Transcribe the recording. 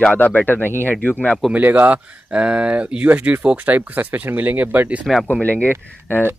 ज़्यादा बेटर नहीं है। ड्यूक में आपको मिलेगा USD focus type का सस्पेंशन मिलेंगे, बट इसमें आपको मिलेंगे।